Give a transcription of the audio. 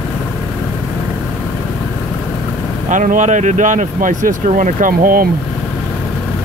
I don't know what I'd have done if my sister wouldn't have come home.